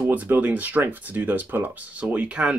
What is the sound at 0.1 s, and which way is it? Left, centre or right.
Speech, right.